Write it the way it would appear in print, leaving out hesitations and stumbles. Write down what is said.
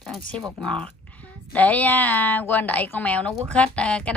Cho xíu bột ngọt để quên đậy con mèo nó quất hết cái.